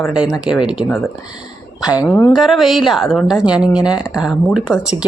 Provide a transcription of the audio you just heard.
അവരുടെ നിന്നൊക്കെ മേടിക്കുന്നത്. ഭയങ്കര വെയിലാണ്, അതുകൊണ്ടാണ് ഞാനിങ്ങനെ മൂടി പുതച്ചിരിക്കുക.